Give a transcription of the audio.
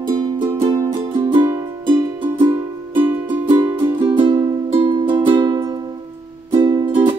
(no speech)